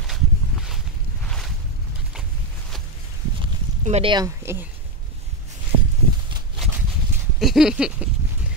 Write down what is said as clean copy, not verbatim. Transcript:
Ba diyo.